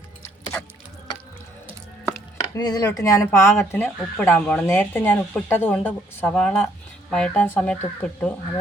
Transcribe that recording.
ഇനി ഇതിലോട്ട് ഞാൻ പാകത്തിന് ഉപ്പിടാൻ പോകണം. നേരത്തെ ഞാൻ ഉപ്പിട്ടത് കൊണ്ട് സവാള വഴറ്റാൻ സമയത്ത് ഉപ്പിട്ടു. അപ്പോൾ